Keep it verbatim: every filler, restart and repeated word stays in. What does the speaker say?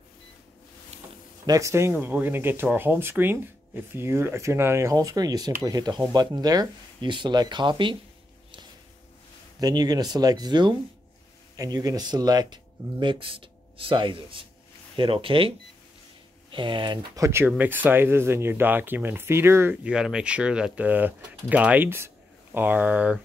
Next thing, we're gonna get to our home screen. If you, if you're not on your home screen, you simply hit the home button there. You select copy. Then you're gonna select zoom, and you're gonna select mixed sizes. Hit okay. And put your mixed sizes in your document feeder. You gotta make sure that the guides are